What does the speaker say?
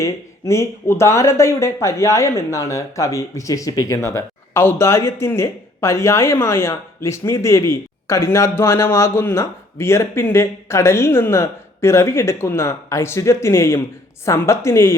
നീ ഉദാരതയുടെ പര്യായമെന്നാണ് കവി വിശേഷിപ്പിക്കുന്നത്. ഔദാര്യത്തിന്റെ പര്യായമായ ലക്ഷ്മി ദേവി കഠിനാധ്വാനമാകുന്ന വിയർപ്പിന്റെ കടലിൽ നിന്ന് പിറവിയെടുക്കുന്ന ഐശ്വര്യത്തിനെയും സമ്പത്തിനെയും.